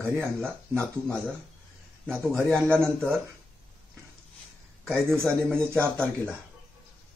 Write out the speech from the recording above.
घरी आणला नातू माझा. नातू घरी आणल्यानंतर काही दिवसांनी म्हणजे 4 तारखेला.